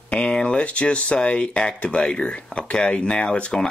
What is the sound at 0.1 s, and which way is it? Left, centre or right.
Speech, left.